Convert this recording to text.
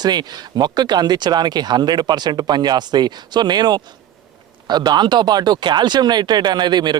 మొక్కకి అందించడానికి 100% పనిచేస్తాయి. సో నేను దాంతోపాటు కాల్షియం నైట్రేట్ అనేది మీరు